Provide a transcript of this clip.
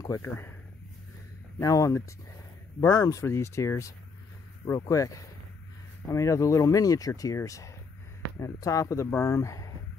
Quicker. Now on the berms for these tiers, real quick, I made other little miniature tiers. At the top of the berm.